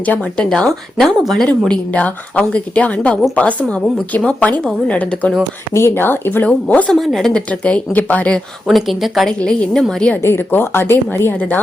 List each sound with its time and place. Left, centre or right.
0.0 s speech: centre
1.9 s speech: left
5.7 s speech: left; by 6.9 s centre
7.0 s speech: centre
7.6 s speech: left
8.6 s speech: centre
9.4 s speech: centre
10.2 s a woman's voice: left